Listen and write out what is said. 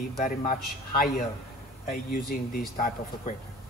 Very much higher using this type of equipment.